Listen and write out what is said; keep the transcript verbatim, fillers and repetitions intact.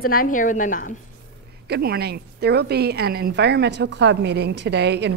And I'm here with my mom. Good morning. There will be an environmental club meeting today in